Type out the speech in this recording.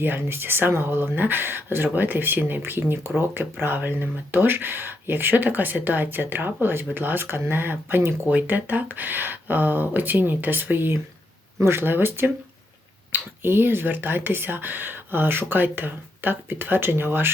Діяльності. Саме головне — зробити всі необхідні кроки правильними. Тож, якщо така ситуація трапилась, будь ласка, не панікуйте, так, оцінюйте свої можливості і звертайтеся, шукайте так підтвердження ваших.